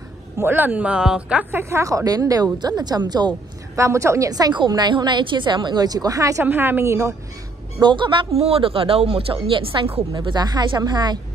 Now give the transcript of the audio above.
Mỗi lần mà các khách khác họ đến đều rất là trầm trồ. Và một chậu nhện xanh khủng này hôm nay em chia sẻ với mọi người chỉ có 220.000 thôi. Đố các bác mua được ở đâu một chậu nhện xanh khủng này với giá 220.